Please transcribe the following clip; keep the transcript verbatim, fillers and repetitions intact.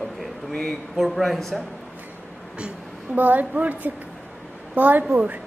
Okay, তুমি ক'ৰ পৰা আহিছা? বহলপুর, বহলপুর।